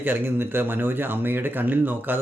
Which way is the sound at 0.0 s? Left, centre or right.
Right.